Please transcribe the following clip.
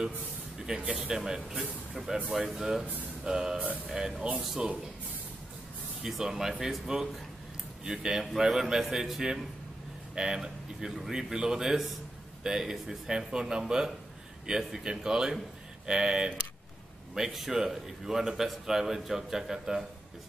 You can catch them at TripAdvisor, and also he's on my Facebook. You can private message him, and if you read below this, there is his handphone number. Yes, you can call him, and make sure if you want the best driver in Yogyakarta, it's